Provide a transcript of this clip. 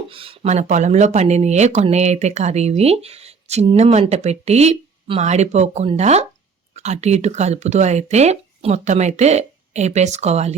మన పొలంలో పండినయే, కొన్ని అయితే కాదు ఇవి. చిన్న మంట పెట్టి మాడిపోకుండా అటు ఇటు కదుపుతూ అయితే మొత్తం అయితే వేపేసుకోవాలి.